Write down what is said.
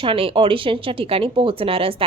ऑडिशनच्या ठिकाणी पोहोचणार असतात.